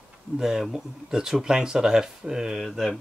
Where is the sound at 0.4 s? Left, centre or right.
Centre.